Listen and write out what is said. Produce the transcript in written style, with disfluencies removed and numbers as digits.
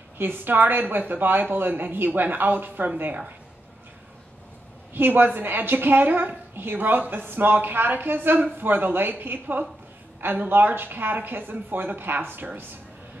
He started with the Bible and then he went out from there. He was an educator. He wrote the small catechism for the lay people and the large catechism for the pastors.